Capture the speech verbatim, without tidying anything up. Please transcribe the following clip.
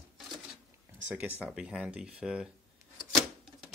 So I guess that'll be handy for